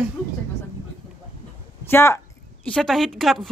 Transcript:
Flugzeug, was am Himmel war. Ja, ich hab da hinten gerade ein